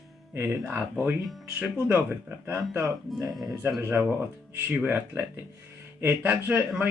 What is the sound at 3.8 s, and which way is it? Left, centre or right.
Speech, right.